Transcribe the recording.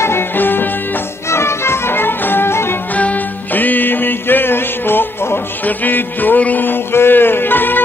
کی می‌گه عشق و عاشقی دروغه؟